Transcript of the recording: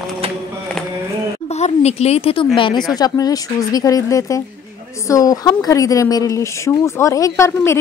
बाहर निकले ही थे तो मैंने सोचा अपने लिए शूज़ भी खरीद लेते हैं। सो हम खरीद रहे हैं मेरे लिए शूज़ और एक बार में मेरे।